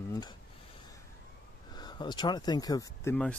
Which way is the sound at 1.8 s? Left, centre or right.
Centre.